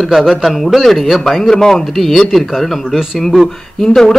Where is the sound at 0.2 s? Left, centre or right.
Centre.